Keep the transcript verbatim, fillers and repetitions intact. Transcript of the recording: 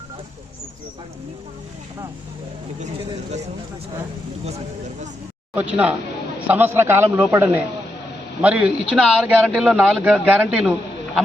వచ్చిన సంవత్సర కాలం లోపలనే మరియు ఇచ్చిన ఆరు గ్యారంటీల్లో నాలుగు గ్యారంటీలు.